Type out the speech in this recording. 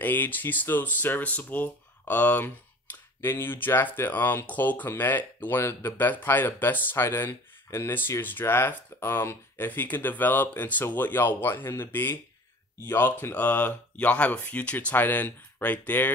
Age, he's still serviceable. Then you drafted Cole Kmet, one of the best, probably the best tight end in this year's draft. If he can develop into what y'all want him to be, y'all have a future tight end right there.